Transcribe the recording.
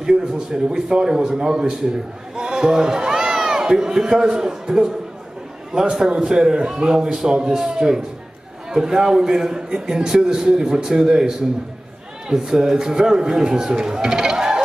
Beautiful city. We thought it was an ugly city, but because last time we played here, we only saw this street. But now we've been into the city for 2 days, and it's a very beautiful city.